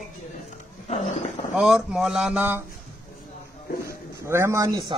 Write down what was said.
और मौलाना रहमानी साहब।